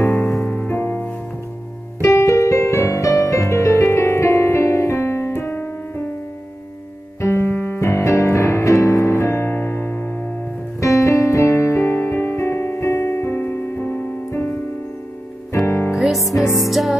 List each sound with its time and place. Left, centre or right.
0.0 s music: left
0.5 s music: left
0.7 s music: left
2.1 s music: left
7.2 s keyboard: left
7.5 s piano: left
7.8 s music: left
10.8 s piano: left
15.6 s music: left
15.9 s music: centre